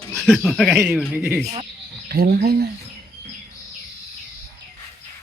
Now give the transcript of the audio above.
লাগাই দিব নাকি? খাইলা খাইলা।